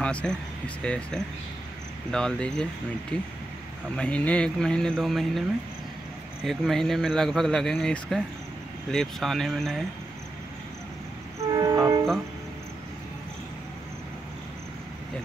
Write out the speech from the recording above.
यहाँ से इसे ऐसे डाल दीजिए मिट्टी। महीने, एक महीने, 2 महीने में, एक महीने में लगभग लगेंगे इसके लीव्स आने में नए आपका।